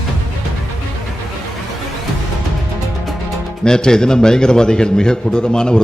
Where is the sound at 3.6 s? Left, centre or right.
Centre.